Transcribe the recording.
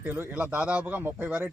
ఇలా దాదాపుగా 30 వెరైటీలు.